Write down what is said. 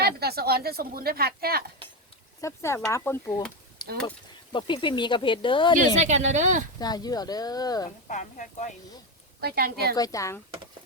แต่สะออนจะสมบูรณ์ด้วยผักแท้ แซ่บๆหวาป่นปู บักพริกพี่หมีกับเผ็ดเด้อนี่ ยืดใส่กันแล้วเด้อ จ้าเยื่อเด้อ ปลาไม่ใช่ก้อยอีก ก้อยจางเตี้ย ก้อยจาง